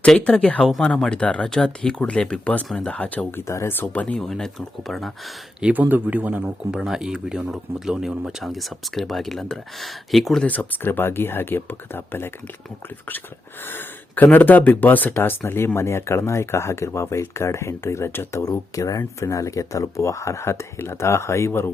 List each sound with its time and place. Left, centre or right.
0.0 s speech: centre
3.4 s speech: left
3.9 s speech: left
4.2 s speech: centre
5.7 s a man's voice: right
6.7 s speech: centre
10.4 s speech: left
13.7 s a sound: left
14.3 s speech: left